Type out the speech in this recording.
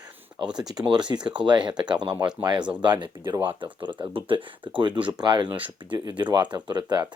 А оце тільки малоросійська колегія така, вона має завдання підірвати авторитет, бути такою дуже правильною, щоб підірвати авторитет.